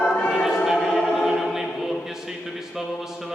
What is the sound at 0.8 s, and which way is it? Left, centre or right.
Music, centre.